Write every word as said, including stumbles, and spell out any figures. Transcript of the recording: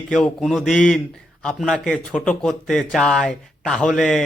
কেউ কোনোদিন আপনাকে ছোট করতে চায়, তাহলে।